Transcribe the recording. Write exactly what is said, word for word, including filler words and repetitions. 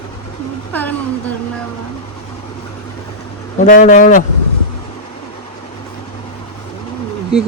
পারে মন ধরে না আমার। ওটা ওটা ওটা। কি?